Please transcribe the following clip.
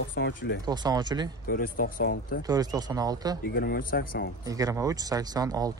93lik. 93lik. 496. 496. 23 86. 23 86.